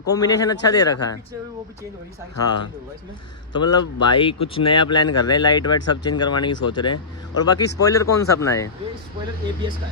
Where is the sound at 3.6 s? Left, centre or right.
Centre.